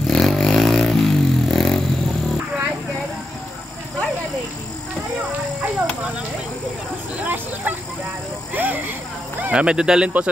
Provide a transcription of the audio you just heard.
May dadalhin po sa